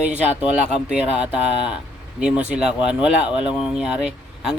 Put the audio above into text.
Siya at wala kang pera at hindi mo sila kuhan. Walang mangyari. Hanggang